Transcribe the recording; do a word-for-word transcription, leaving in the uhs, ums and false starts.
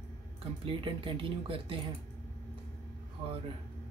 Complete and continue करते हैं और।